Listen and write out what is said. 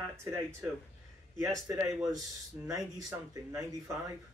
Today too. Yesterday was 90 something, 95.